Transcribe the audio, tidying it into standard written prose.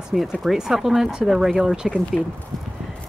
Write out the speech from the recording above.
Me, it's a great supplement to their regular chicken feed.